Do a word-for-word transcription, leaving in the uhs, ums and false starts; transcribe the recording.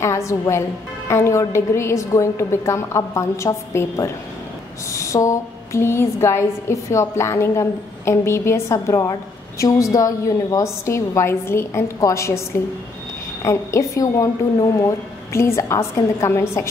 As well, and your degree is going to become a bunch of paper. So please guys, if you are planning a M B B S abroad, choose the university wisely and cautiously. And if you want to know more, please ask in the comment section.